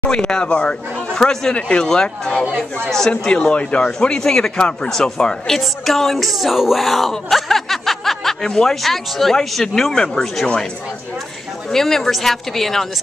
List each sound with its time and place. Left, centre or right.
0.1 s speech: centre
1.1 s speech: centre
11.7 s speech: centre